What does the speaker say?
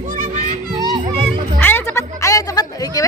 Ayo cepet, ayo cepet. Iki.